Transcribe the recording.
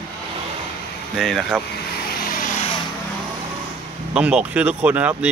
นี่นะครับ ต้องบอกชื่อทุกคนนะครับ